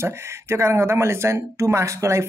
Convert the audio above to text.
त्यो कारणले गर्दा मैले चाहिँ 2 मार्क्सको लागि।